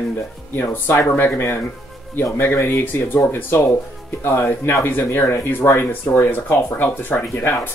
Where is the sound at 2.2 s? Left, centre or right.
Left.